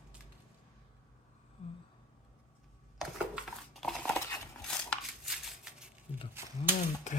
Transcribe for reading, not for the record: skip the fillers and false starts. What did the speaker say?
Документи.